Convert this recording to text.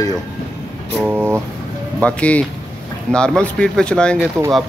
हो। तो बाकी नॉर्मल स्पीड पे चलाएंगे तो आप।